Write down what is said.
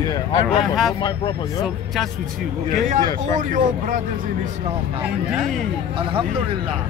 Yeah, our brother, I have you're my brother, yeah? some chats with you, okay? We are all your brothers in Islam now. Indeed. Yeah? Alhamdulillah.